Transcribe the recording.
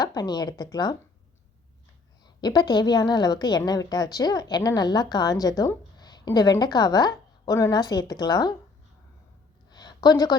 பண்ணி எடுத்துக்கலாம். இப்போ தேவையான அளவுக்கு எண்ணெய் விட்டாச்சு. எண்ணெய் நல்லா காஞ்சதும் இந்த வெண்டைக்காவை ஒன்று ஒன்றா சேர்த்துக்கலாம். கொஞ்சம்.